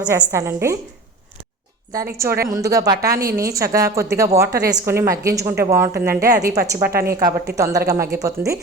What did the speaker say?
చేస్తానండి. దానికి చూడండి, ముందుగా బఠానీని చక్కగా కొద్దిగా వాటర్ వేసుకుని మగ్గించుకుంటే బాగుంటుందండి. అది పచ్చి బఠానీ కాబట్టి తొందరగా మగ్గిపోతుంది.